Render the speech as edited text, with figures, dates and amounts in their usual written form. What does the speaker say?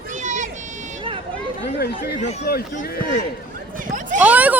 형이야, 이쪽이 벽어, 이쪽이. 어이구.